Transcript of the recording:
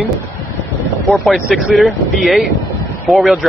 4.6 liter V8, four-wheel drive.